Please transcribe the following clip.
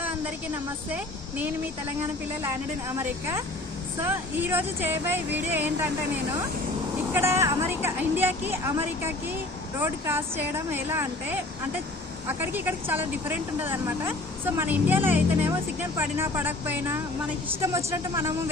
అందరికీ నమస్తే. నేను మీ తెలంగాణ పిల్ల, landed in America. So ఈరోజు చేయబోయే వీడియో ఏంటంటే, నేను ఇక్కడ అమెరికా, ఇండియాకి అమెరికాకి రోడ్ క్రాస్ చేయడం ఎలా అంటే అక్కడికి ఇక్కడికి చాలా డిఫరెంట్ ఉంటుంది అనమాట. సో మన ఇండియాలో అయితేనేమో సిగ్నల్ పడినా పడకపోయినా మనకి ఇష్టం వచ్చినట్టు మనము.